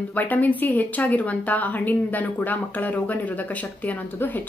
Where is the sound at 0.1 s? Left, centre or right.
Left.